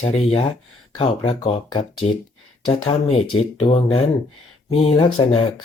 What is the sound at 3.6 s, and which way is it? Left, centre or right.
Speech, left.